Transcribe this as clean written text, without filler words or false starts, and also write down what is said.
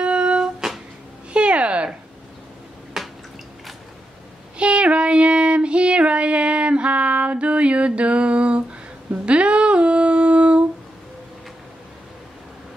Here. Here I am, here I am, how do you do? Blue.